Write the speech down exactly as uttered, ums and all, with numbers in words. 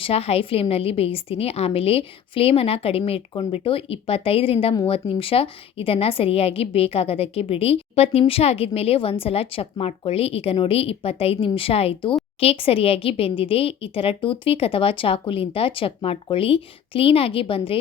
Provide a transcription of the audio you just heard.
High ಫ್ಲೇಮ್ನಲ್ಲಿ ಬೇಯಿಸ್ತೀನಿ. ಆಮೇಲೆ ಫ್ಲೇಮನ್ನು ಕಡಿಮೆ ಇಟ್ಕೊಂಡ್ಬಿಟ್ಟು ಇಪ್ಪತ್ತೈದರಿಂದ ಮೂವತ್ತು ನಿಮಿಷ ಇದನ್ನು ಸರಿಯಾಗಿ ಬೇಕಾಗೋದಕ್ಕೆ ಬಿಡಿ. ಇಪ್ಪತ್ತು ನಿಮಿಷ ಆಗಿದ್ಮೇಲೆ ಒಂದ್ಸಲ ಚೆಕ್ ಮಾಡ್ಕೊಳ್ಳಿ. ಈಗ ನೋಡಿ, ಇಪ್ಪತ್ತೈದು ನಿಮಿಷ ಆಯಿತು, ಕೇಕ್ ಸರಿಯಾಗಿ ಬೆಂದಿದೆ. ಈ ಥರ ಟೂತ್ಪಿಕ್ ಅಥವಾ ಚಾಕುಲಿಂದ ಚೆಕ್ ಮಾಡ್ಕೊಳ್ಳಿ. ಕ್ಲೀನಾಗಿ ಬಂದರೆ.